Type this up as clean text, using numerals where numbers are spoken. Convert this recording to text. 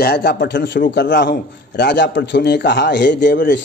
अध्याय का पठन शुरू कर रहा हूँ। राजा पृथु ने कहा, हे देव।